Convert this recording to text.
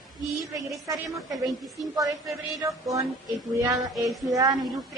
Y regresaremos el 25 de febrero con el ciudadano ilustre.